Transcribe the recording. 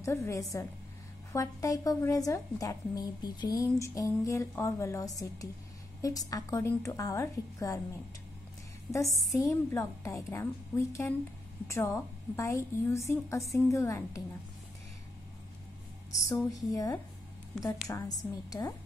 The result. What type of result? That may be range, angle or velocity. It's according to our requirement. The same block diagram we can draw by using a single antenna. So here the transmitter.